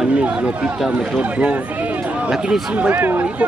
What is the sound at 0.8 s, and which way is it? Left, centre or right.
Speech, centre.